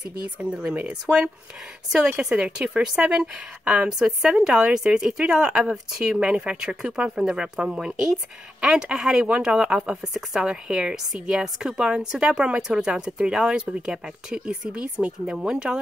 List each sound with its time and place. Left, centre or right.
0.4 s speech: centre